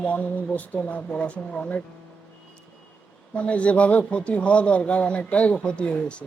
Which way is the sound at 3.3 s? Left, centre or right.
Left.